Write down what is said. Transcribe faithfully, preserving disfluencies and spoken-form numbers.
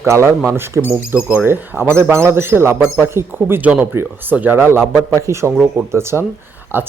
Colour মানুষকে মুগ্ধ করে। আমাদের বাংলাদেশে লাভবার্ড পাখি খুবই জনপ্রিয়। সো যারা লাভবার্ড পাখি সংগ্রহ করতে চান, আজ।